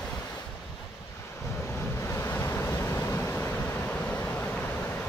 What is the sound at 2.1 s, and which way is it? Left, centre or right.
Waves, left.